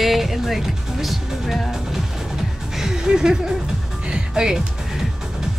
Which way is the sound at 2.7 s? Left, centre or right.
Centre.